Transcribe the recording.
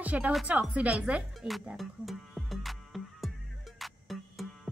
সেটা হচ্ছে অক্সিডাইজার। এই দেখো।